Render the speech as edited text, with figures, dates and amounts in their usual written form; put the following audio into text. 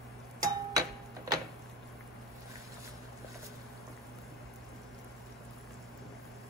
(no speech)